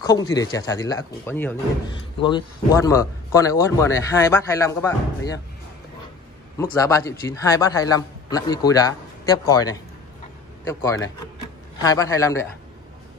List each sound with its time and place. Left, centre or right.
0.0 s a man's voice: centre
6.6 s a man's voice: centre